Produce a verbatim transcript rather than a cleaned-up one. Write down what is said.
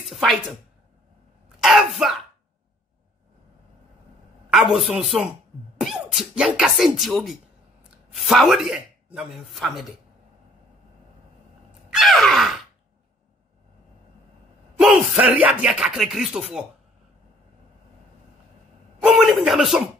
Fighting ever. Abosonsom beauty yɛnkasa nti obi fa wo deɛ na memfa me de. Ah! Momfɛre adeɛ kakra, Kristofoɔ. Momo nim nyamesom.